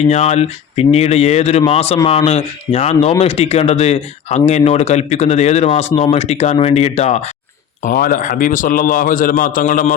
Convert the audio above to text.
കഴിഞ്ഞാൽ പിന്നീട് ഏതൊരു മാസമാണ് ഞാൻ നോമനുഷ്ഠിക്കേണ്ടത്? അങ്ങ് എന്നോട് കൽപ്പിക്കുന്നത് ഏതൊരു മാസം നോമനുഷ്ഠിക്കാൻ വേണ്ടിയിട്ടാ? ഖാല, ഹബീബ് സല്ലല്ലാഹു അലൈഹി വസല്ലമ തങ്ങളുടെ.